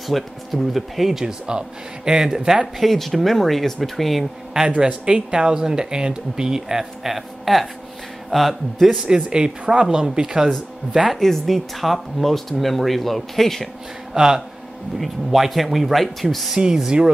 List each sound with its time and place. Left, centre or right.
0.1 s speech: centre
1.5 s a man's voice: centre
2.8 s speech: centre
4.6 s speech: right; by 9.0 s centre
9.0 s speech: centre
11.1 s speech: centre
14.1 s speech: centre
15.0 s speech: centre
16.5 s speech: centre